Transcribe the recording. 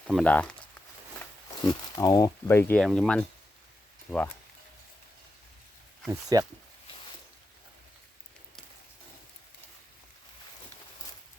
ธรรมดา เอาใบแก่มันจะมัน ว่า มันแซ่บ